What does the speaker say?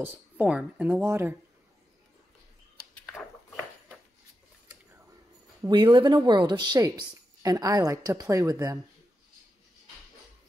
Form in the water. We live in a world of shapes, and I like to play with them.